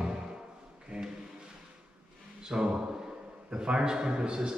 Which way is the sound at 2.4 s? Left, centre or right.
Right.